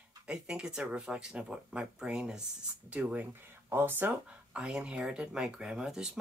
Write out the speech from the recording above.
I think it's a reflection of what my brain is doing. Also, I inherited my grandmother's